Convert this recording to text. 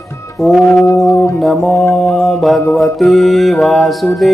ॐ नमो भगवते वासुदेवाय।